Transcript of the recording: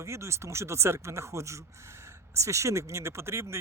Сповідуюсь, тому що до церкви не ходжу. Священник мені не потрібний.